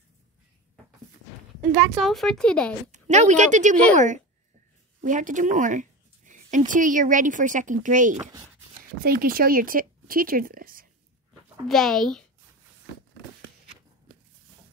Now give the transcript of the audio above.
And that's all for today. No, we get to do more. We have to do more. Until you're ready for second grade. So you can show your teachers this. They.